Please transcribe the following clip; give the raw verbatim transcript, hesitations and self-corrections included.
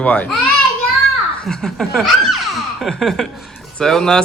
Це у нас.